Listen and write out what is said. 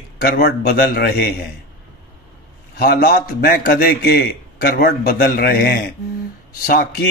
करवट बदल रहे हैं, हालात मैकदे के करवट बदल रहे हैं, साकी।